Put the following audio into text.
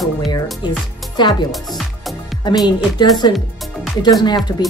Wear is fabulous. I mean, it doesn't have to be